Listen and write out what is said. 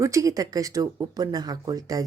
ರುಚಿಗೆ ತಕ್ಕಷ್ಟು ಉಪ್ಪನ್ನು ಹಾಕ್ಕೊಳ್ತಾ.